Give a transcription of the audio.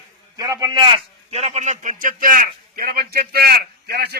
1350, 1350, 75, 1375, 1300.